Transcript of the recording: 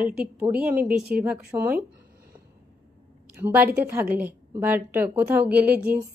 টিপ পরি আমি বেশিরভাগ সময় বাড়িতে থাকলে, বাট কোথাও গেলে জিন্স।